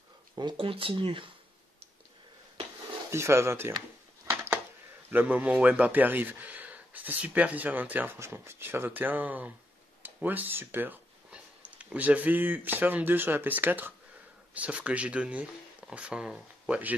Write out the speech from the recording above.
On continue. FIFA 21. Le moment où Mbappé arrive. C'était super FIFA 21, franchement. FIFA 21, ouais, c'est super. J'avais eu FIFA 22 sur la PS4, sauf que j'ai donné. Enfin, ouais, j'ai